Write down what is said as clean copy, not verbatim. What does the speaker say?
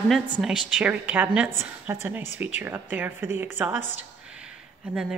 Cabinets, nice cherry cabinets. That's a nice feature up there for the exhaust. And then